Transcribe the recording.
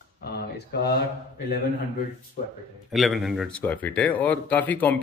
इसका 1100 square feet है। 1100 square feet है और काफ़ी।